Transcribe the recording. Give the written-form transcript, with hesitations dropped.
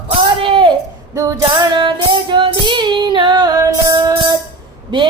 પરે દુજાણા દેજો દીનાનાથ. બે.